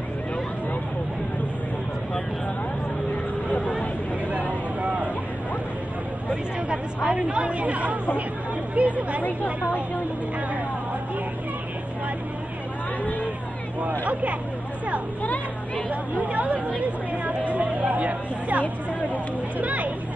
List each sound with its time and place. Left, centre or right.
3.4 s a sound: left
4.8 s vehicle: right
7.1 s a woman's voice: right
15.2 s speech: left
15.9 s a woman's voice: right
16.8 s chatter: right
18.6 s speech: left
19.6 s speech: right